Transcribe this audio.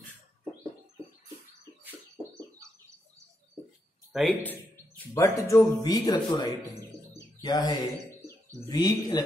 Right. But जो weak electrolyte है, क्या है, वीक।